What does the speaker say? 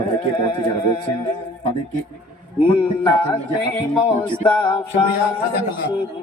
ভাইকে মঞ্চে যারা রয়েছেন তাদেরকে প্রত্যেককে আপনি নিজে হাতে পৌঁছে দিন। শুকরিয়া, জাযাকাল্লাহ।